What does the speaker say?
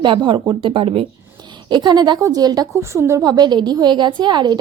ব্যবহার করতে পারবে। এখানে দেখো জেলটা খুব সুন্দরভাবে রেডি হয়ে গেছে। আর এটা